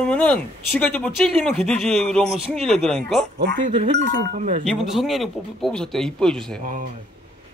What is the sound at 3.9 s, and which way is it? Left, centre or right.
Speech, right.